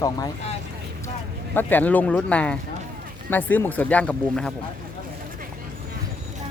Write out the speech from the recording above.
สองไม้ ป้าแตนลงรถมา มาซื้อหมึกสดย่างกับบูมนะครับผม